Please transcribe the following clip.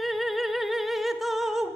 The